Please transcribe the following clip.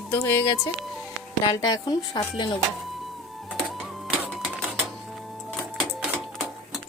সিদ্ধ হয়ে গেছে, ডালটা এখন সাঁতলে নেব।